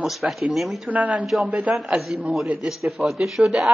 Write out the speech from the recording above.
مثبتی نمی‌تونن انجام بدن، از این مورد استفاده شده.